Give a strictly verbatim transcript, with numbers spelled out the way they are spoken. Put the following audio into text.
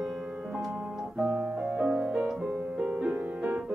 (no speech)